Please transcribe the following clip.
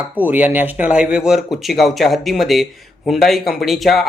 नागपूर या नॅशनल हायवेवर कुच्ची गावच्या हद्दीमध्ये हुंडाई कंपनीच्या.